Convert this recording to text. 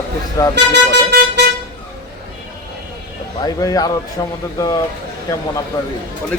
খুচরা বিক্রি করে। ভাই ভাই আড়ত সম্বন্ধে তো কেমন আপনার? অনেক।